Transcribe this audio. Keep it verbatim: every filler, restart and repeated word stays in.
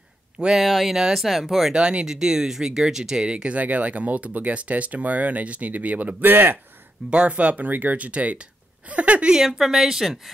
Well, you know, that's not important. All I need to do is regurgitate it because I got like a multiple guess test tomorrow and I just need to be able to bleh, barf up and regurgitate the information.